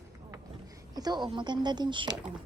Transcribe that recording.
Ito oh, maganda din siya oh.